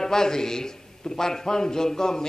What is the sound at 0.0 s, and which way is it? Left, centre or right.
A man's voice, centre.